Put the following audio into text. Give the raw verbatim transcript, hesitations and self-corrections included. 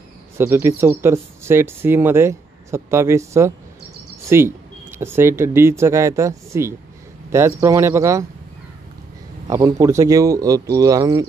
सदतीसचं उत्तर सेट सीमध्ये, सत्तावीसचं C, set डीचं काय येतं सी. त्याचप्रमाणे बघा आपण पुढचं घेऊ उदाहरण.